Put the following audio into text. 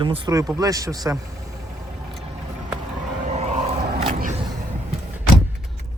Демонструю поближче все.